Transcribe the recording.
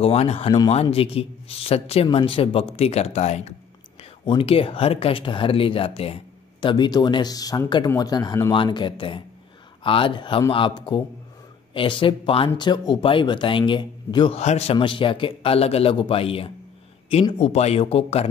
भगवान हनुमान जी की सच्चे मन से भक्ति करता है, उनके हर कष्ट हर लिए जाते हैं, तभी तो उन्हें संकट मोचन हनुमान कहते हैं। आज हम आपको ऐसे 5 उपाय बताएंगे जो हर समस्या के अलग अलग उपाय हैं। इन उपायों को करने।